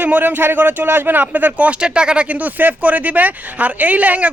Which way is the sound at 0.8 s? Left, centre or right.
Right.